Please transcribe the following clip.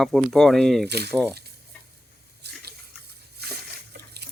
ครับคุณพ่อนี่คุณพ่อ